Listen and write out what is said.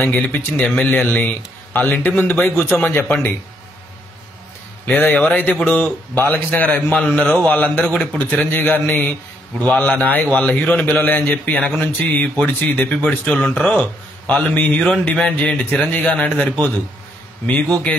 గెలిపించింది ఎమ్మెల్యేలని, వాళ్ళ ఇంటి ముందు పోయి కూర్చోమని చెప్పండి. లేదా ఎవరైతే ఇప్పుడు బాలకృష్ణ గారి అభిమానులు ఉన్నారో వాళ్ళందరూ కూడా ఇప్పుడు చిరంజీవి గారిని ఇప్పుడు వాళ్ళ హీరోని పిలవలే అని చెప్పి వెనక నుంచి పొడిచి దెప్పి పొడిచేటోళ్ళు ఉంటారో వాళ్ళు మీ హీరోని డిమాండ్ చేయండి. చిరంజీవి గారిని అంటే సరిపోదు, మీకు.